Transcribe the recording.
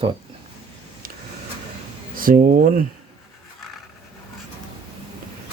ด 0